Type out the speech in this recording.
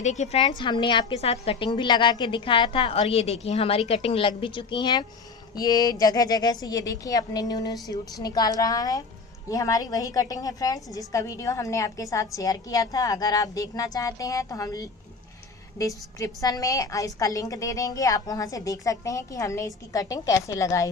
देखिए फ्रेंड्स, हमने आपके साथ कटिंग भी लगा के दिखाया था और ये देखिए हमारी कटिंग लग भी चुकी है। ये जगह जगह से ये देखिए अपने new new suits निकाल रहा है। ये हमारी वही कटिंग है फ्रेंड्स जिसका वीडियो हमने आपके साथ शेयर किया था। अगर आप देखना चाहते हैं तो हम डिस्क्रिप्शन में इसका लिंक दे देंगे, आप वहां से देख सकते हैं कि हमने इसकी कटिंग कैसे लगाई।